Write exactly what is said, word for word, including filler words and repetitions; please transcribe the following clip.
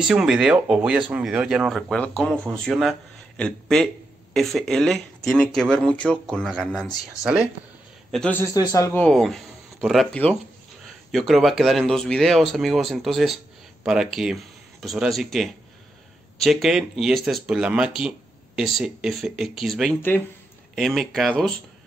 Hice un video, o voy a hacer un video, ya no recuerdo cómo funciona el P F L. Tiene que ver mucho con la ganancia, ¿sale? Entonces esto es algo pues rápido. Yo creo va a quedar en dos videos, amigos. Entonces, para que pues ahora sí que chequen. Y esta es pues la Mackie S F X veinte M K dos.